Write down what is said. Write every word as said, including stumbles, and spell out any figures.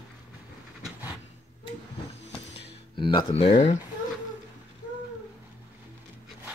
Nothing there.